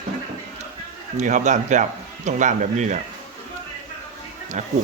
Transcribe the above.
นี่ครับร้านแซ่บต้องร้านแบบนี้แหละ นะกุ้ง